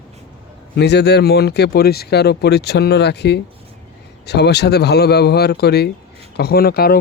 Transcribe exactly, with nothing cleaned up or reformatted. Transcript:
নিজেদের মনকে পরিষ্কার ও পরিচ্ছন্ন রাখি, সবার সাথে ভালো ব্যবহার করি, কখনো কারো।